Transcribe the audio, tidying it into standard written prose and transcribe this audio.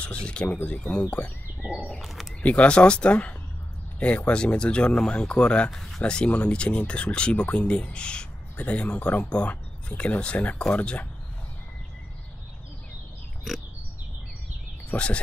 So se si chiami così, comunque. Piccola sosta, è quasi mezzogiorno, ma ancora la Simo non dice niente sul cibo, quindi pedaliamo ancora un po' finché non se ne accorge. Forse se